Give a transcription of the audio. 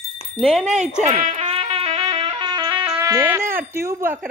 నేనే ఇచ్చాను, నేనే ఆ ట్యూబ్ అక్కడ.